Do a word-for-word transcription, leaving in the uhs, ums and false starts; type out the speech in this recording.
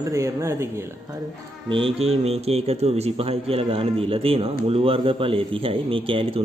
තේරෙනවා ඇති කියලා. හරිද? මේකේ මේකේ එකතුව විසිපහයි කියලා ගාන දීලා තියෙනවා. මුළු වර්ගඵලය තිහයි. මේ කෑලි.